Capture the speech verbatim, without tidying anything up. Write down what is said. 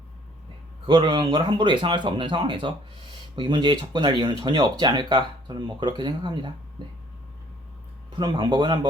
네, 그거는 걸 함부로 예상할 수 없는 상황에서 뭐 이 문제에 접근할 이유는 전혀 없지 않을까, 저는 뭐 그렇게 생각합니다. 네. 푸는 방법은 한번.